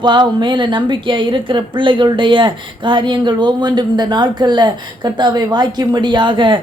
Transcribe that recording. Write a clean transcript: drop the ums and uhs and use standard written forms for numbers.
அப்பா, உன் மேலே நம்பிக்கையாக இருக்கிற பிள்ளைகளுடைய காரியங்கள் ஒவ்வொன்றும் இந்த நாட்களில் கர்த்தாவை வாய்க்கும்படியாக.